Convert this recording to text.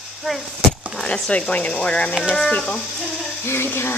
Not necessarily going in order, I may miss people.